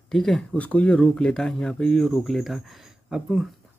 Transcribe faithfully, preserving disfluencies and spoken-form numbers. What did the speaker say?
ठीक है, उसको ये रोक लेता है, यहाँ पे ये रोक लेता है। अब।